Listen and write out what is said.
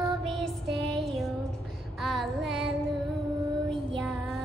Nobis Deum. Alleluia.